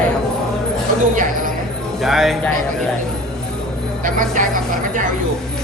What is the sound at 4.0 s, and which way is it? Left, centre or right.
A woman's voice, right.